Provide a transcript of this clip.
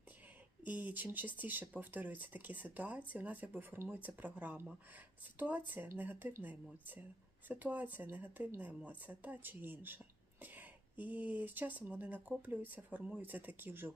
І чим частіше повторюються такі ситуації, у нас якби формується програма. Ситуація — негативна емоція, ситуація — негативна емоція, та чи інша. І з часом вони накоплюються, формуються такі вже.